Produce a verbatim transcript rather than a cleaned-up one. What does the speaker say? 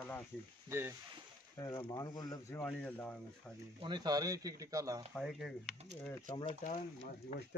ला सी। जी। फिर रहमान को लफ्सी वाणी ला सारी। उन्हें सारे एक एक टिक्का ला। आए के चमड़ा चाह गोश्त।